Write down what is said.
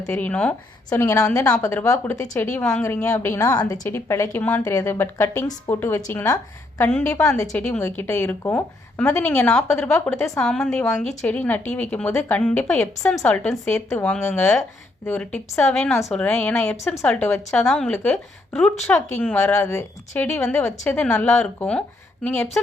தெரியணும். ஸோ நீங்கள் நான் வந்து 40 ரூபா கொடுத்து செடி வாங்குறீங்க அப்படின்னா அந்த செடி பிழைக்குமான்னு தெரியாது. பட் கட்டிங்ஸ் போட்டு வச்சிங்கன்னா கண்டிப்பாக அந்த செடி உங்ககிட்ட இருக்கும். அது மாதிரி நீங்கள் 40 ரூபா கொடுத்து சாமந்தி வாங்கி செடி நட்டி வைக்கும்போது கண்டிப்பாக எப்சம் சால்ட்டும் சேர்த்து வாங்குங்க. இது ஒரு டிப்ஸாகவே நான் சொல்கிறேன். ஏன்னா எப்சம் சால்ட்டு வச்சா தான் உங்களுக்கு ரூட் ஷாக்கிங் வராது, செடி வந்து வச்சது நல்லாயிருக்கும். நீங்கள் எப்சம்